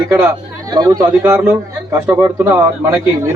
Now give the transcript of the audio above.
ఇక్కడ ప్రభుత్వ అధికారులు కష్టపడుతున్న మనకి.